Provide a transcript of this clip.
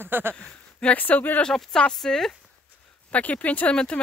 Jak sobie ubierzesz obcasy, takie 5 cm.